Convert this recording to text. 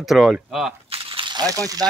Petróleo. Ó, olha a quantidade.